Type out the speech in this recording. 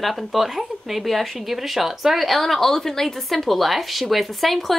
Up and thought, hey, maybe I should give it a shot. So Eleanor Oliphant leads a simple life. She wears the same clothes